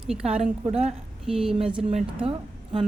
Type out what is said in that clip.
ఈ కారం కూడా ఈ మెజర్మెంట్తో 1.